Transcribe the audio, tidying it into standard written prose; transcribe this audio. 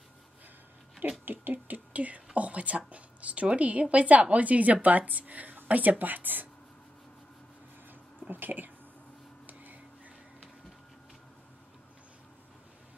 Oh, what's up? Strody, what's up? Oh, he's a butt. Oh, he's a butt. Okay.